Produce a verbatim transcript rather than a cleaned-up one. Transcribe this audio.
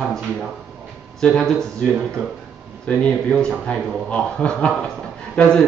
串接啊，所以它就只支援一个，所以你也不用想太多哈。但是。